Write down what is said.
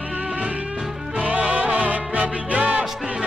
Κακαβιά στην.